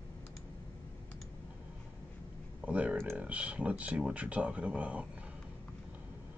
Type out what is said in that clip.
Oh, there it is. Let's see what you're talking about.